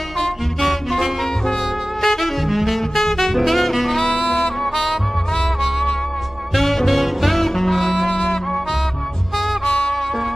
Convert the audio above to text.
(no speech)